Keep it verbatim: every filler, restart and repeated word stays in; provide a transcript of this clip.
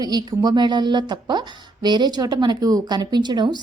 ఈ కుంభమేళాల్లో తప్ప వేరే చోట మనకు కనిపించడం.